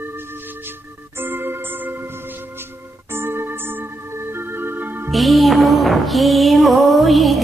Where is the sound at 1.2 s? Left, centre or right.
Right.